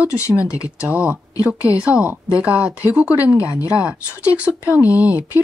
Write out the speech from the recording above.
주시면 되겠죠. 이렇게 해서 내가 대고 그리는 게 아니라 수직 수평이 필요.